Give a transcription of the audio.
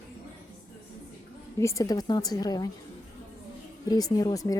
219 гривень. Різні розміри.